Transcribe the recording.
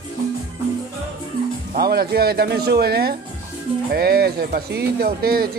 Vamos las chicas que también suben, ¿eh? Eso, despacito, ustedes, chicas.